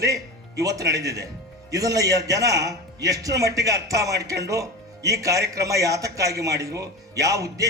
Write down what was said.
ಇವತ್ತು ನಡೆದಿದೆ. ಇದನ್ನು ಜನ ಎಷ್ಟರ ಮಟ್ಟಿಗೆ ಅರ್ಥ ಮಾಡ್ಕೊಂಡು ಈ ಕಾರ್ಯಕ್ರಮ ಯಾತಕ್ಕಾಗಿ ಮಾಡಿದ್ರು, ಯಾವ ಉದ್ದೇಶ.